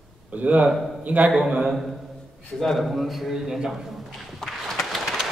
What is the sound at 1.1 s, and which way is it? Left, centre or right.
Speech, right.